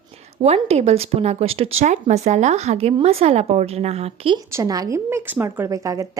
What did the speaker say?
1 table spoon ಆಗುವಷ್ಟು chat masala ಹಾಗೆ ಮಸಾಲ ಪೌಡ್ರನ್ನ ಹಾಕಿ ಚೆನ್ನಾಗಿ ಮಿಕ್ಸ್ ಮಾಡ್ಕೊಳ್ಬೇಕಾಗತ್ತೆ.